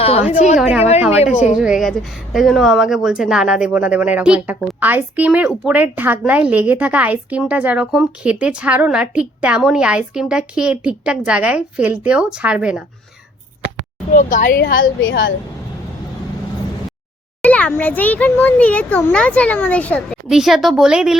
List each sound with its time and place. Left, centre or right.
0.0 s a sound: left
1.5 s speech: centre
14.1 s a woman's voice: left
15.0 s a woman's voice: left
17.4 s speech: centre